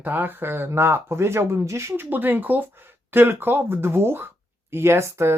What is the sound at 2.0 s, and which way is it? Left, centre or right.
Speech, right.